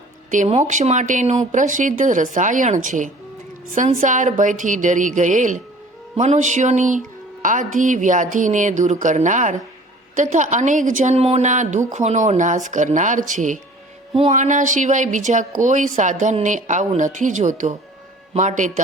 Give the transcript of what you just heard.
તે મોક્ષ માટેનું પ્રસિદ્ધ રસાયણ છે. સંસાર ભયથી ડરી ગયેલ મનુષ્યોની આધિ વ્યાધિને દૂર કરનાર તથા અનેક જન્મોના દુઃખોનો નાશ કરનાર છે. હું આના સિવાય બીજા કોઈ સાધનને આવું નથી જોતો, માટે.